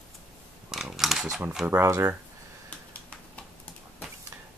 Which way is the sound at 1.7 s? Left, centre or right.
Right.